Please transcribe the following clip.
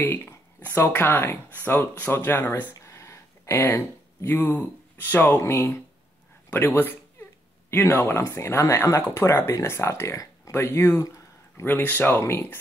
So kind, so generous. And you showed me, but it was, you know what I'm saying. I'm not gonna put our business out there, but you really showed me.